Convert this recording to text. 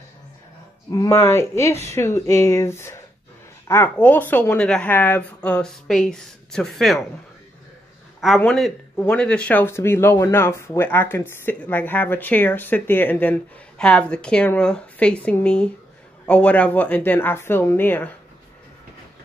My issue is I also wanted to have a space to film. I wanted one of the shelves to be low enough where I can sit, like have a chair, sit there, and then have the camera facing me or whatever, and then I film there.